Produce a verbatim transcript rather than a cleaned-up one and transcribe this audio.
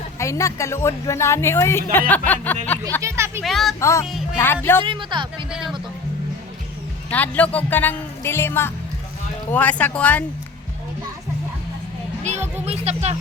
Ay nak, kaluod man ani oy. Daya pa, hindi naligo. Picture ta, picture. Oh, nahadlok. Picture mo ta, pindutin mo to. Nahadlok og kanang dili ma kuha sa kuan. Hindi, wag mo stop ka.